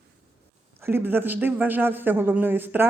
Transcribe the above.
Хліб завжди вважався головною стравою.